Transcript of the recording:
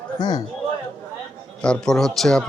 হ্যাঁ, তারপর হচ্ছে।